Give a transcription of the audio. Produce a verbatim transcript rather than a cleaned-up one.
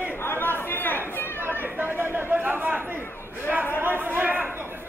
Да, да, да, давай.